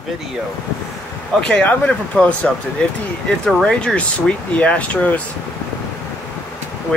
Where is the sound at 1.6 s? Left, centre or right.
Centre.